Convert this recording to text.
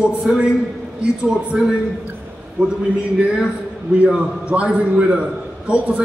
Filling, eTorque filling, what do we mean there? We are driving with a cultivator.